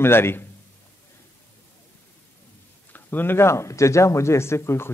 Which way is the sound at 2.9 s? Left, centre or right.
Left.